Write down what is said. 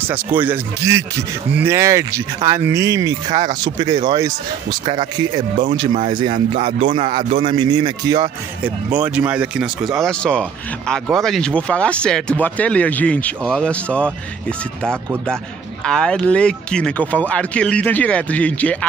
Essas coisas, geek, nerd, anime, cara, super-heróis. Os caras aqui é bom demais, hein? A dona menina aqui, ó, é bom demais aqui nas coisas. Olha só, agora, gente, vou falar certo, vou até ler, gente. Olha só esse taco da Arlequina, que eu falo Arquelina direto, gente. É